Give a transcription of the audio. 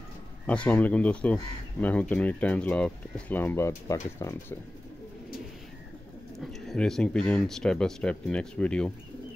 अस्सलाम वालेकुम दोस्तों, मैं हूं तनवीर टैंस लॉफ्ट इस्लामाबाद पाकिस्तान से। Racing pigeon step by step की नेक्स्ट वीडियो।